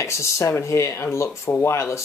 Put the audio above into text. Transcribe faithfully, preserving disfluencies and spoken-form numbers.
Nexus seven here and look for wireless.